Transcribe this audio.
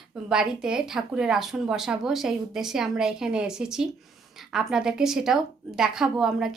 বাড়িতে ঠাকুরের আসন বসাবো, সেই উদ্দেশ্যে আমরা এখানে এসেছি। আপনাদেরকে সেটাও দেখাবো আমরা।